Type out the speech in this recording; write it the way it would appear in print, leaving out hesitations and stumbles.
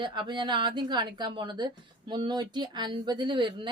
അപ്പൊ ഞാൻ ആദ്യം കാണിക്കാൻ പോണത് 350-ൽ വരുന്ന.